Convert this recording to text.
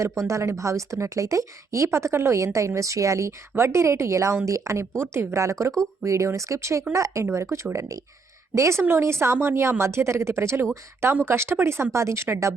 పొందాలని భావిస్తున్నట్లయితే ఈ పథకంలో ఎంత ఇన్వెస్ట్ చేయాలి, వడ్డీ రేటు ఎలా ఉంది అనే పూర్తి వివరాల కొరకు వీడియోని స్కిప్ చేయకుండా ఎండ్ వరకు చూడండి. దేశంలోని సామాన్య మధ్యతరగతి ప్రజలు తాము కష్టపడి సంపాదించిన డబ్బు.